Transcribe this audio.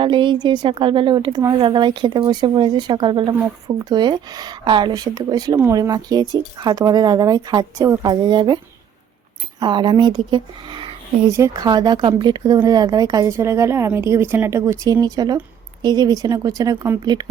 এই যে সকালবেলা উঠে তোমাদের দাদাভাই খেতে বসে পড়েছে। সকালবেলা মুখ ফুক ধুয়ে আর আলু সেদ্ধ করেছিল, মুড়ি মাখিয়েছি। তোমাদের দাদাভাই খাচ্ছে, ও কাজে যাবে। আর আমি এদিকে এই যে খাওয়া দাওয়া কমপ্লিট করে তোমাদের দাদাভাই কাজে চলে গেল, আর আমি এদিকে বিছানাটা গুছিয়ে নিই। চলো, এই যে বিছানা গোছানো কমপ্লিট।